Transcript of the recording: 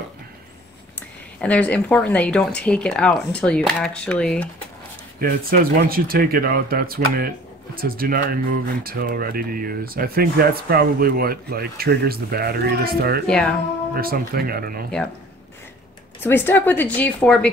And there's important that you don't take it out until you actually... Yeah, it says once you take it out, that's when it says do not remove until ready to use. I think that's probably what like triggers the battery to start. Yeah. Or something, I don't know. Yep. So we stuck with the G4 because